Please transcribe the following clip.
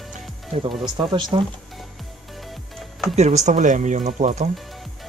Этого достаточно. Теперь выставляем ее на плату.